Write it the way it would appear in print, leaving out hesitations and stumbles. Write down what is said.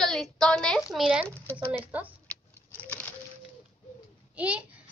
Listones, miren, que son estos. Y